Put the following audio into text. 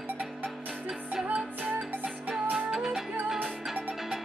Did Celtic score a goal?